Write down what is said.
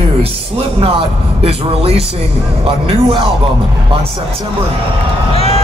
News. Slipknot is releasing a new album on September.